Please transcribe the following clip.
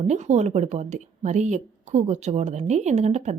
Hole పడిపోద్ది. మరీ ఎక్కువ గుచ్చకూడదండి, ఎందుకంటే పెద్ద.